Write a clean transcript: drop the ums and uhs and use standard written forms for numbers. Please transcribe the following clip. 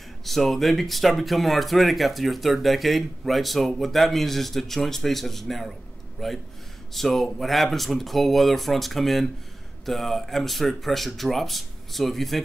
So they start becoming arthritic after your third decade, right? So what that means is the joint space has narrowed, right? So what happens when the cold weather fronts come in, the atmospheric pressure drops. So if you think